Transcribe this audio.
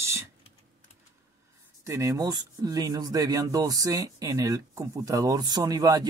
Tenemos Linux Debian 12 en el computador Sony Vaio.